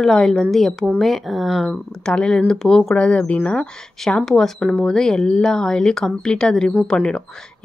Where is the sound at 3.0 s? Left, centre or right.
Left.